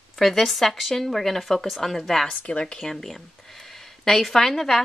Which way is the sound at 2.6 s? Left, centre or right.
Centre.